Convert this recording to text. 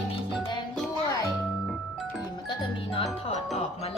มีสีแดงด้วย นี่มันก็จะมีน็อตถอดออกมา